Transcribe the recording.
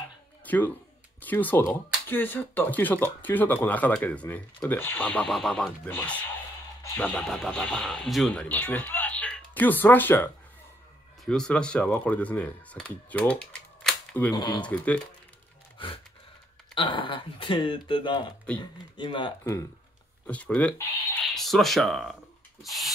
Q ソード？ Q ショット。 Q ショット。Q ショットはこの赤だけですね。これで、バンバンバンバンバンって出ます。バンバンバンバンバンバン。銃になりますね。Q スラッシャー。Q スラッシャーはこれですね。先っちょを上向きにつけて。あーって言ったな。はい。今。うん。よし、これで、スラッシャー。